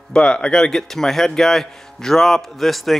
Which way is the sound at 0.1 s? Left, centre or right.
Centre.